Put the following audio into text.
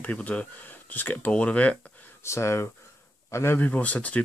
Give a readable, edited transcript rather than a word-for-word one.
People to just get bored of it. So I know people have said to do